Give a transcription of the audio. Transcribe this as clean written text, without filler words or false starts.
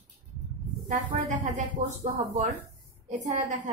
তারপরে দেখা যায় কোষ গহ্বর। এছাড়া দেখা